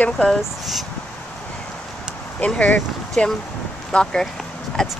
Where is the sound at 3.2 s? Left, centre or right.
Centre.